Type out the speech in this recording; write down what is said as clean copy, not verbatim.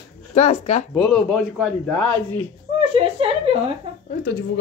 Tasca. Bolo bom de qualidade. Poxa, é sério mesmo. Eu tô divulgando.